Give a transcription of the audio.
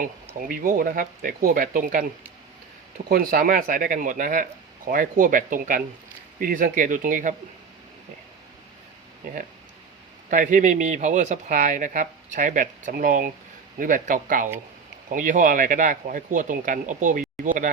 ของ vivo นะครับ แต่ขั้วแบตตรงกัน ทุกคนสามารถใส่ได้กันหมดนะฮะ ขอให้ขั้วแบตตรงกัน วิธีสังเกตดูตรงนี้ครับ นี่ฮะ ใครที่ไม่มี power supply นะครับ ใช้แบตสำรองหรือแบตเก่าๆ ของยี่ห้ออะไรก็ได้ ขอให้ขั้วตรงกัน oppo vivo ก็ได้